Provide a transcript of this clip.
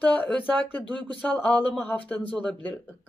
Özellikle duygusal ağlama haftanız olabilir.